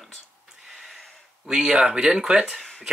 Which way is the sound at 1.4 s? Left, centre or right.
Centre.